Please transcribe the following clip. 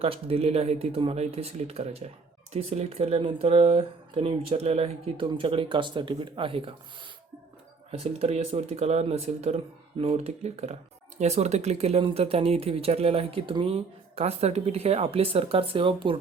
Caste दिलेली आहे ती तुम्हाला इथे सिलेक्ट करायची आहे. ती सिलेक्ट केल्यानंतर त्यांनी विचारलेलं आहे की तुमच्याकडे कास्ट सर्टिफिकेट आहे का? असेल तर येसवरती करा, नसेल तर नोवरती क्लिक करा. येसवरती क्लिक केल्यानंतर त्यांनी इथे विचारलेलं आहे की तुम्ही कास्ट सर्टिफिकेट हे आपले सरकार सेवा.